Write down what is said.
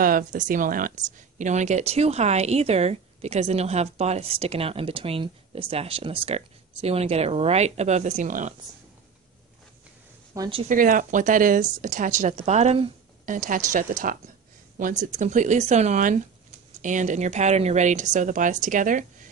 The seam allowance. You don't want to get it too high either, because then you'll have bodice sticking out in between the sash and the skirt. So you want to get it right above the seam allowance. Once you figure out what that is, attach it at the bottom and attach it at the top. Once it's completely sewn on and in your pattern, you're ready to sew the bodice together.